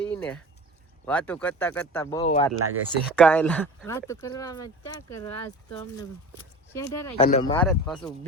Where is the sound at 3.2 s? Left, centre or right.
Centre.